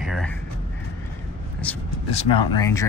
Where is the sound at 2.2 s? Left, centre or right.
Left.